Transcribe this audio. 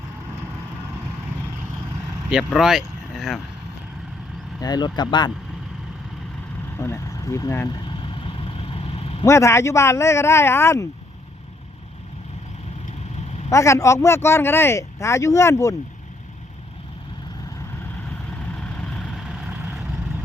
เรียบร้อยนะครับ ย้ายรถกลับบ้าน โน่นน่ะทีมงาน เมือถ่าอยู่บ้านเลยก็ได้อัน พากันออกเมือก่อนก็ได้ ถ่าอยู่เฮือนพุ้น